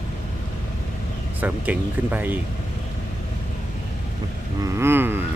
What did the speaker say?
เสริมเก๋งขึ้นไปอีก